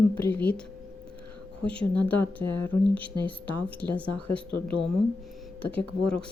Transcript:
Привіт! Хочу надати рунічний став для захисту дому, так як ворог.